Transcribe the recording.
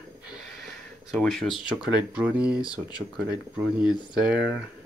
So we choose chocolate brownie. So chocolate brownie is there.